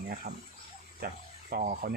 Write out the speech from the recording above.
เนี้ยครับ จากตอเขาเนี่ย